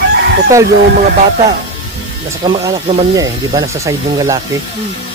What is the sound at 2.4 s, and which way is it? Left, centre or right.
Speech, centre.